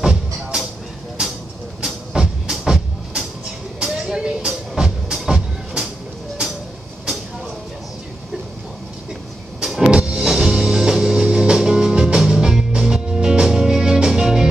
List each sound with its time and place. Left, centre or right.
0.0 s music: centre
1.8 s vehicle: centre
2.5 s music: centre
9.8 s music: centre